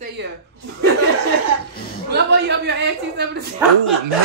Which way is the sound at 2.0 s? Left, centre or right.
Right.